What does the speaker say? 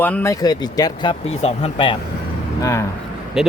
วนไม่เคยติดแก๊สครับปี 2008 เดี๋ยว